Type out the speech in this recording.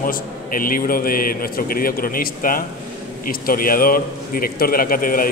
El libro de nuestro querido cronista, historiador, director de la Cátedra de